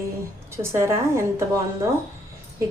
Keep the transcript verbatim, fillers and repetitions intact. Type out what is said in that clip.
చూసారా ఎంత బాగుందో.